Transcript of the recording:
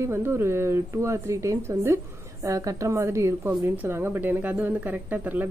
வந்து ஒரு 2 or 3 times வந்து கட்டுற மாதிரி இருக்கும் அப்படின்னு சொன்னாங்க. பட் எனக்கு அது வந்து கரெக்டாக தெரில.